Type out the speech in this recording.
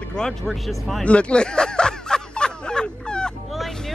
The garage works just fine. Look, look. Well, I knew.